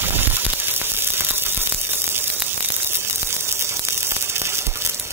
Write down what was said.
(no speech)